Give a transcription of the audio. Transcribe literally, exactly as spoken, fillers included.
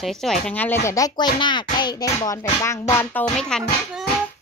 สวยๆทั้งนั้นเลยเดี๋ยวได้กล้วยนาคได้ได้บอลไปบ้างบอลโตไม่ทัน